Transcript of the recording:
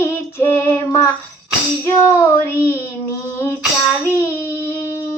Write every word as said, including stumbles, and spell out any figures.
છે માં તિજોરીની ચાવી.